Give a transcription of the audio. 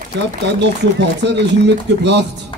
Ich habe dann noch so ein paar Zettelchen mitgebracht.